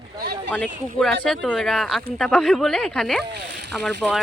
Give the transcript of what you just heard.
অনেক কুকুর আছে, তো এরা আকুন্তা পাবে বলে এখানে আমার বর।